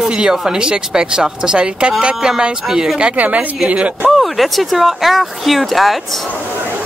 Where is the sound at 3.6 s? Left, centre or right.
Right.